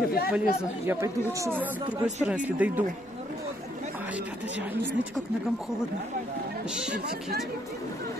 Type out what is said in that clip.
Я тут полезу. Я пойду лучше с другой стороны, если дойду. А, ребята, реально, знаете, как ногам холодно. Вообще офигеть.